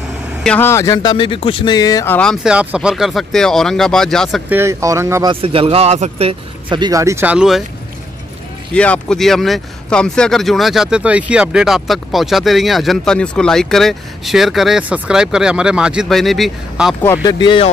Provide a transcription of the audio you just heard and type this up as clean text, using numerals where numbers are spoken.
यहाँ अजंता में भी कुछ नहीं है, आराम से आप सफ़र कर सकते हैं, औरंगाबाद जा सकते हैं, औरंगाबाद से जलगांव आ सकते हैं, सभी गाड़ी चालू है। ये आपको दिया हमने। तो हमसे अगर जुड़ना चाहते तो एक ही अपडेट आप तक पहुंचाते रहेंगे। अजंता न्यूज़ को लाइक करें, शेयर करें, सब्सक्राइब करें। हमारे माजिद भाई ने भी आपको अपडेट दिया है।